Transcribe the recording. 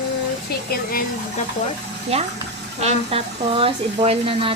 Chicken and the pork. Yeah. And tapos, i-boil na natin.